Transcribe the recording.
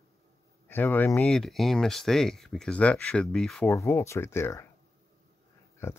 Have I made a mistake? Because that should be 4 volts right there at